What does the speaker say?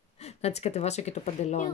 Να της κατεβάσω και το παντελόνι.